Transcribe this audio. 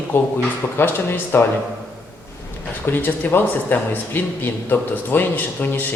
Ковкою з покращеної сталі. Колінчастий вал з системою сплін-пін, тобто здвоєні шатунні шини.